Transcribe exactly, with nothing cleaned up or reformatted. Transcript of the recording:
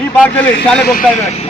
ಈ ಭಾಗದಲ್ಲಿ ಶಾಲೆಗೆ ಹೋಗ್ತಾ ಇದ್ದಾರೆ.